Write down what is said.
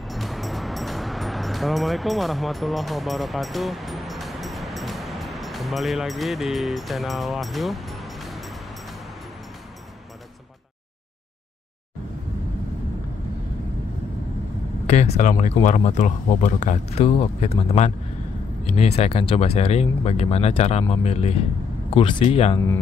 Assalamualaikum warahmatullahi wabarakatuh. Kembali lagi di channel Wahyu. Pada kesempatan Oke, assalamualaikum warahmatullahi wabarakatuh. Oke teman-teman, ini saya akan coba sharing bagaimana cara memilih kursi yang